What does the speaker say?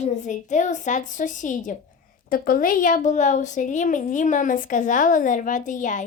Зайти у сад сусідів. То коли я була у селі, мені мама сказала нарвати яйця.